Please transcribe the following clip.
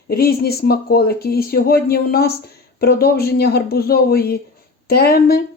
Різні смаколики. І сьогодні у нас продовження гарбузової теми.